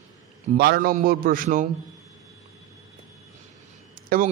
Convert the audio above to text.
12 নম্বর প্রশ্ন এবং